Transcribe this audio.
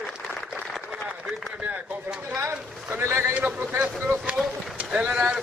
Det är premiärkonferens här. Ska ni lägga in några protester och så? Eller är det